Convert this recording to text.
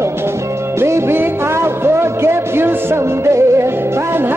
Maybe I'll forget you someday. Find